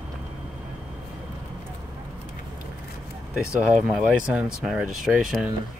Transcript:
They still have my license, my registration.